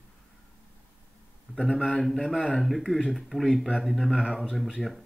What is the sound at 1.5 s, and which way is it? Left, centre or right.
Speech, centre.